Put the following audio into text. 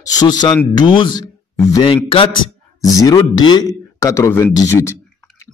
72 24 02 98.